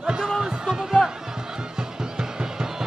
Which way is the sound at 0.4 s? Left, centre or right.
Right.